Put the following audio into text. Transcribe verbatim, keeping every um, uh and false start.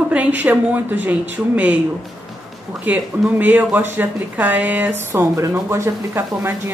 Vou preencher muito, gente, o meio, porque no meio eu gosto de aplicar é sombra, eu não gosto de aplicar pomadinha.